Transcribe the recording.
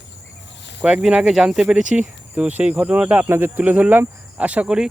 কয়েকদিন আগে জানতে পেরেছি, তো সেই ঘটনাটা আপনাদের তুলে ধরলাম। আশা করি।